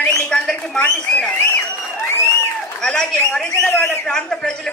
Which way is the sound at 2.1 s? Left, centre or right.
Left.